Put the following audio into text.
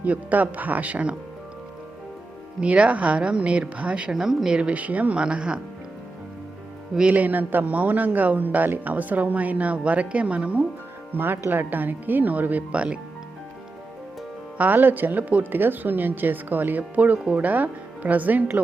యుక్త భాషణం. నిరాహారం, నిర్భాషణం, నిర్విషయం మనః. వీలైనంత మౌనంగా ఉండాలి. అవసరమైన వరకే మనము మాట్లాడటానికి నోరు విప్పాలి. ఆలోచనలు పూర్తిగా శూన్యం చేసుకోవాలి. ఎప్పుడు కూడా ప్రజెంట్లో.